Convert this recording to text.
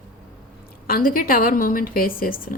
అందుకే tower moment face చేస్తున్నారు.